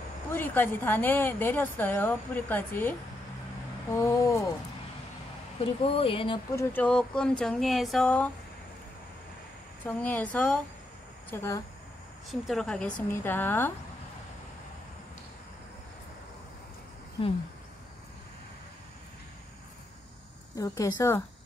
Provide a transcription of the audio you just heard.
뿌리까지 다 내렸어요. 뿌리까지. 오, 그리고 얘는 뿌리를 조금 정리해서 제가 심도록 하겠습니다. 이렇게 해서.